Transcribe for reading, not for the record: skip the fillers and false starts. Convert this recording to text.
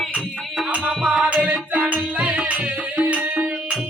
அம்மம்மா வெளிச்சமில்லை.